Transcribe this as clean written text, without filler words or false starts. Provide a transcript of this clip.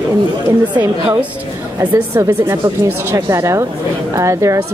In the same post as this, so visit Netbook News to check that out. There are some